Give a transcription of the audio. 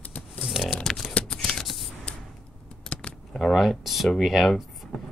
And coach. All right, so we have